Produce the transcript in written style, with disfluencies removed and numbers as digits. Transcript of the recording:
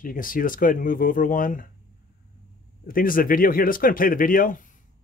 You can see, let's go ahead and move over one. I think this is a video here. Let's go ahead and play the video.